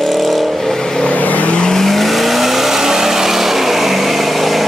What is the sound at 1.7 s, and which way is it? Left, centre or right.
Vehicle, centre.